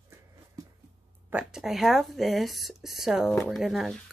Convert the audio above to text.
But I have this, so we're gonna